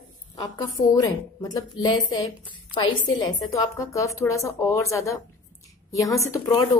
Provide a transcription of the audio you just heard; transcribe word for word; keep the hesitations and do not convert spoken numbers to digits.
आपका फोर है, मतलब लेस है, फाइव से लेस है, तो आपका कर्व थोड़ा सा और ज्यादा यहाँ से तो ब्रॉड हो।